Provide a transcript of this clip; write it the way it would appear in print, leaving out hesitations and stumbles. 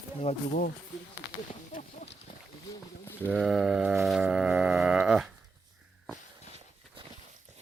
해가지고. 자.